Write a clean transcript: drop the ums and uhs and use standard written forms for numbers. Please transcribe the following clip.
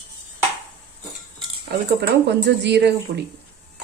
அதுக்கப்புறம் கொஞ்சம் ஜீரக பொடி.